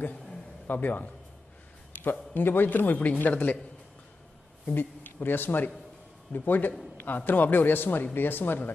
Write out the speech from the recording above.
இப்போ அப்படியே வாங்க. இப்போ இங்கே போய் திரும்ப இப்படி இந்த இடத்துல இப்படி ஒரு எஸ் மாதிரி இப்படி போயிட்டு திரும்ப அப்படியே ஒரு எஸ் மாதிரி இப்படி எஸ் மாதிரி நடக்கும்.